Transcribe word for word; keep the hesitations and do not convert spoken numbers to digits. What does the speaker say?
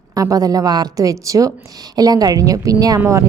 അപ്പോൾ അതെല്ലാം വാർത്ത് വെച്ചു, എല്ലാം കഴിഞ്ഞു. പിന്നെ അമ്മ പറഞ്ഞു.